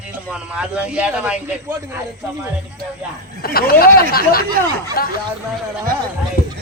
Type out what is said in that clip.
போனோமா, அதுதான் இடம் வாங்கி. ஓய், எப்படியா? யார் நானாடா?